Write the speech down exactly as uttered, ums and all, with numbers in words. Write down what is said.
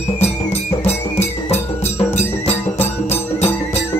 (no speech)